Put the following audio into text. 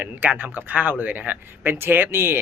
อนการทำกับข้าวเลยนะฮะ เป็นเชฟนี่